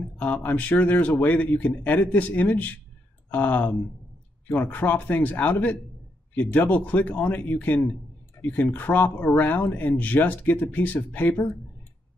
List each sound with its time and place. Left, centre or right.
0.2 s speech: left